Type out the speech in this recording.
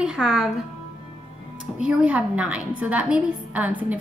Here we have 9, so that may be significant.